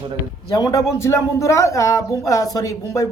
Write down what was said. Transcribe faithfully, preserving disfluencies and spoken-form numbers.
যেমনটা বলছিলাম বন্ধুরা, সরি, মুম্বাই।